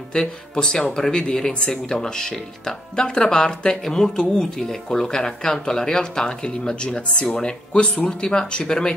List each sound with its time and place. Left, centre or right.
0.1 s speech: centre